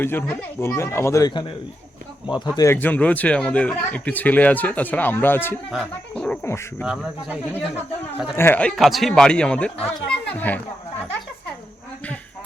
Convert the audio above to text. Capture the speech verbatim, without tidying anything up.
প্রয়োজন হলে বলবেন। আমাদের এখানে ওই মাথাতে একজন রয়েছে, আমাদের একটি ছেলে আছে, তাছাড়া আমরা আছি, কোনো রকম অসুবিধা নেই। আপনার কি সব এখানেই থাকেন? হ্যাঁ, এই কাছেই বাড়ি আমাদের। হ্যাঁ।